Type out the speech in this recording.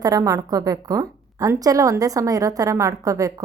ಥರ ಮಾಡ್ಕೋಬೇಕು. ಅಂಚೆಲ್ಲ ಒಂದೇ ಸಮ ಇರೋ ಥರ ಮಾಡ್ಕೋಬೇಕು.